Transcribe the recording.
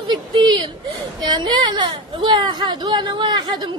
كتير، يعني أنا واحد وأنا واحد.